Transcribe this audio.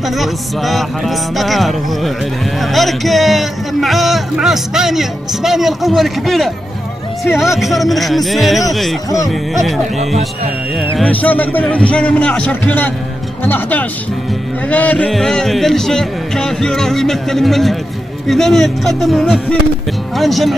الصحراء مرفوع. برك مع اسبانيا القوة الكبيرة فيها أكثر من 5000 صحراوي، وان شاء الله قبل يعود جانا منها 10 كيران ولا 11، غير بلجة كافي راهو يمثل الملك. إذا يتقدم ممثل عن جمعية.